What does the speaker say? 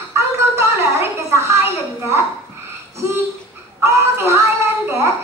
Uncle Donald is a Highlander. All the Highlander.